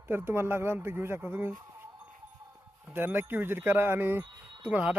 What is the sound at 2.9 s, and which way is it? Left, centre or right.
Speech, right.